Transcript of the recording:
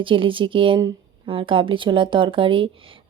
Chilli chicken আর কাবলি ছোলার তরকারি।